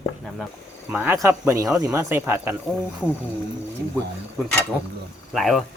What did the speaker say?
น้ำ มาครับ บัดนี้เฮาสิมาใส่ผักกัน โอ้โห เบิ่งผักเนาะ หลายบ่